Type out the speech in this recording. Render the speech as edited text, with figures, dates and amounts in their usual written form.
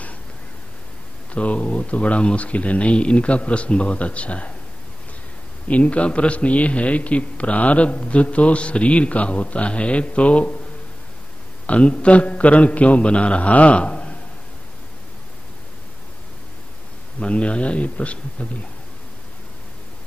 तो वो तो बड़ा मुश्किल है। नहीं, इनका प्रश्न बहुत अच्छा है। इनका प्रश्न ये है कि प्रारब्ध तो शरीर का होता है, तो अंतःकरण क्यों बना रहा? मन में आया ये प्रश्न कभी?